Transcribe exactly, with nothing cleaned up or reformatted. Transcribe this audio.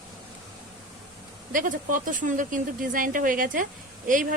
দেখেছো কত সুন্দর কিন্তু ডিজাইনটা হয়ে গেছে। এইভাবে।